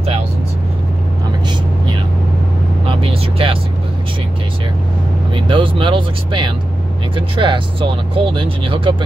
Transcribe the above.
Thousands. I'm, you know, not being sarcastic, but extreme case here. I mean, those metals expand and contrast. So on a cold engine, you hook up.